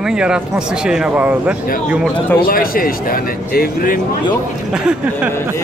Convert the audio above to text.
Yaratması şeyine bağlıdır. Ya, yumurta tavuk. Olay şey işte hani evrim yok.